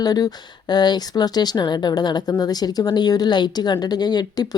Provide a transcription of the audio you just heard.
ഉള്ളൊരു എക്സ്പ്ലോറേഷനാണ് കേട്ടോ ഇവിടെ നടക്കുന്നത്. ശരിക്കും പറഞ്ഞാൽ ഈ ഒരു ലൈറ്റ് കണ്ടിട്ട് ഞാൻ ഞെട്ടിപ്പോയി.